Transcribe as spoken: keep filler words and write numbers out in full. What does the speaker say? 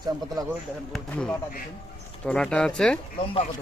চাম্পাতলা গরু দেখেন, গরুর তলাটা দেখেন। তলাটা আছে। লম্বা কত।